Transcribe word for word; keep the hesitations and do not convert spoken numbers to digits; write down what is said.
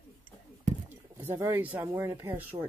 Because I've already, so I'm wearing a pair of shorts.